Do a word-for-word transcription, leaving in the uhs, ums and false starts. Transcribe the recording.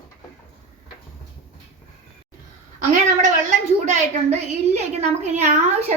അങ്ങനെ നമ്മുടെ വെള്ളം ചൂടായിട്ടുണ്ട്. ഇതിലേക്ക് നമുക്കിനി ആവശ്യ